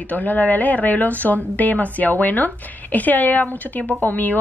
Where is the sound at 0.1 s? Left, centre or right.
Left.